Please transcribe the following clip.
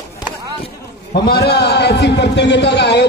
हमारा ऐसी प्रतियोगिता का आयोजन।